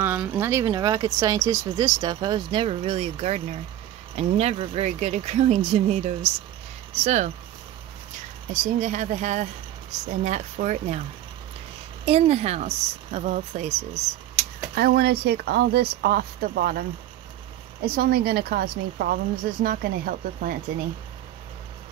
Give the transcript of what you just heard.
Not even a rocket scientist with this stuff. I was never really a gardener and never very good at growing tomatoes. So, I seem to have a knack for it now. In the house, of all places. I want to take all this off the bottom. It's only going to cause me problems. It's not going to help the plant any.